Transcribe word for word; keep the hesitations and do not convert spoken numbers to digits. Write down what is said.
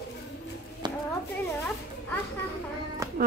Open up.